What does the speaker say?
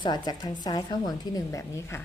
สอดจากทางซ้ายเข้าห่วงที่ 1 แบบนี้ค่ะ